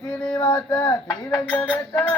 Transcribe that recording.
Srinivasa Sri Venkatesha.